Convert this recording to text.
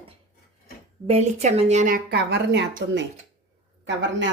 വെളിച്ചെണ്ണ ഞാൻ ആ കവറിനകത്തുനിന്ന്.